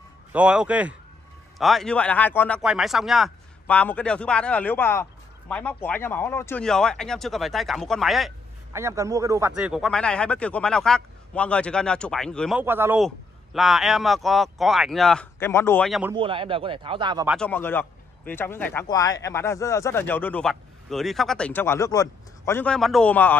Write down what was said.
Rồi ok. Đấy, như vậy là hai con đã quay máy xong nhá. Và một cái điều thứ ba nữa là nếu mà máy móc của anh em nó chưa nhiều ấy, anh em chưa cần phải thay cả một con máy ấy, anh em cần mua cái đồ vặt gì của con máy này hay bất kỳ con máy nào khác, mọi người chỉ cần chụp ảnh gửi mẫu qua Zalo là em có ảnh cái món đồ anh em muốn mua là em đều có thể tháo ra và bán cho mọi người được. Vì trong những ngày tháng qua ấy, em bán rất, rất là nhiều đơn đồ vặt gửi đi khắp các tỉnh trong cả nước luôn. Có những cái món đồ mà ở